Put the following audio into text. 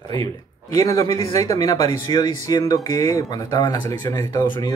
Terrible. Y en el 2016 también apareció diciendo que cuando estaban las elecciones de Estados Unidos